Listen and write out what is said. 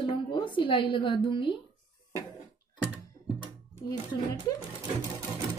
को सिलाई लगा दूंगी। ये चुन्नट।